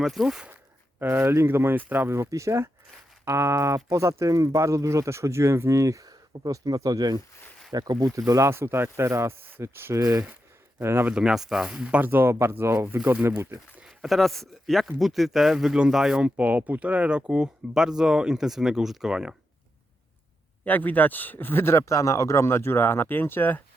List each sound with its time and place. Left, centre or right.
0.0 s speech: centre
0.5 s speech: right
2.3 s speech: right
7.7 s speech: right
8.3 s speech: right
10.0 s speech: right
10.8 s speech: right
11.1 s speech: centre
11.9 s speech: right
13.8 s speech: centre
20.7 s speech: left